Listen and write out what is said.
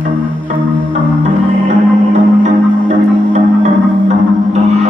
(no speech)